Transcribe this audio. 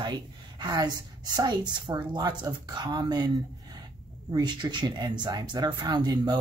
Site has sites for lots of common restriction enzymes that are found in